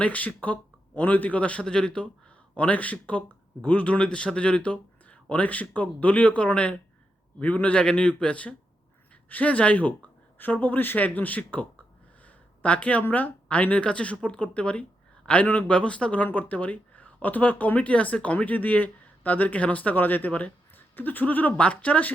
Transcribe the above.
অনেক শিক্ষক অনৈতিকতার সাথে জড়িত, অনেক শিক্ষক ঘুষ দুর্নীতির সাথে জড়িত, অনেক শিক্ষক দলীয়করণে বিভিন্ন জায়গায় নিয়োগ পেয়েছে। সে যাই হোক, সর্বোপরি সে একজন শিক্ষক, তাকে আমরা আইনের কাছে সোপর্দ করতে পারি, আইনানুগ ব্যবস্থা গ্রহণ করতে পারি, অথবা কমিটি আছে, কমিটি দিয়ে তাদেরকে হেনস্থা করা যেতে পারে। কিন্তু ছোটো ছোটো বাচ্চারা।